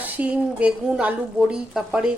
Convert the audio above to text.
শিম, বেগুন, আলু, বড়ি, তারপরে।